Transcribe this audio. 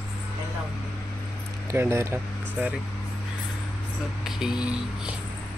ఎలా ఉంది? ఇక్కడ ఒకసారి. ఓకే.